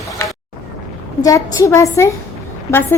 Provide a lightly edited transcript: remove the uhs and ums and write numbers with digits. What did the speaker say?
যাচ্ছি বাসে। বাসে।